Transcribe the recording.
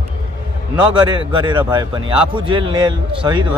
नगरे गरेर भए पनि आफू जेल नेल शहीद।